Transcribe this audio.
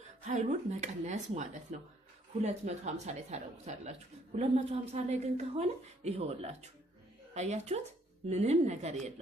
ኃይሉን መቀነስ ማለት ነው። 250 ላይ ታደርጉታላችሁ። 250 ላይ ግን ከሆነ ይኸውላችሁ አያችሁት፣ ምንም ነገር የለም።